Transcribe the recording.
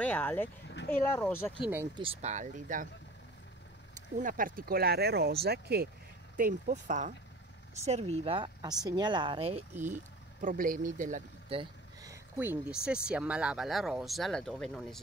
Reale e la rosa chinentis pallida, una particolare rosa che tempo fa serviva a segnalare i problemi della vite. Quindi se si ammalava la rosa, laddove non esisteva